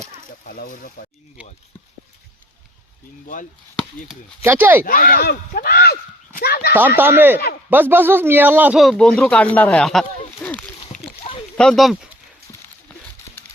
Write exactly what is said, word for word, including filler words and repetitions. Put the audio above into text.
त्या फलावर तीन बॉल, तीन बॉल, एक रन. कॅच आहे. थांब थांब ए. बस बस बस, मी याला असं बोंद्रू काढणार आहे हा. थांब थांब.